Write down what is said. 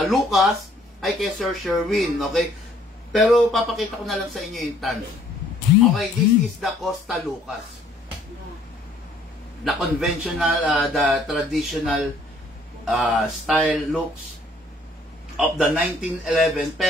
Lucas ay kay Sir Sherwin, okay? Pero papakita ko na lang sa inyo yung tan. Okay, this is the Costaluz. The conventional, the traditional style looks of the 1911.